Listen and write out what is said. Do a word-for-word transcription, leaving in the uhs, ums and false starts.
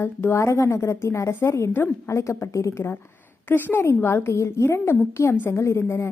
துவாரகா நகரத்தின் அரசர் என்றும் அழைக்கப்பட்டிருக்கிறார். கிருஷ்ணரின் வாழ்க்கையில் இரண்டு முக்கிய அம்சங்கள் இருந்தன.